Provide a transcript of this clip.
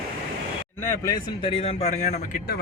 என்ன பிளேஸ்ன்னு தெரியுதான்னு பாருங்க. நம்ம கிட்ட.